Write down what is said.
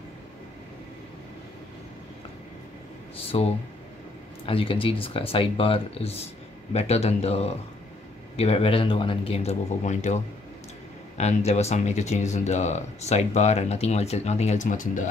So as you can see, this sidebar is better than the one in GameTurbo 4.0, and there were some major changes in the sidebar and nothing else much in the